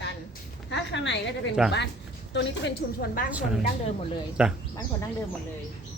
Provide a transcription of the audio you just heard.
กันถ้าข้างในก็จะเป็นหมู่บ้าน ตรงนี้จะเป็นชุมชนบ้านคนดั้งเดิมหมดเลย จ้ะ บ้านคนดั้งเดิมหมดเลย